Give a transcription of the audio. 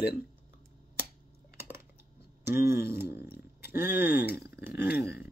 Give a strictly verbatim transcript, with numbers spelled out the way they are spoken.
Mmm. Mmm. Mmm.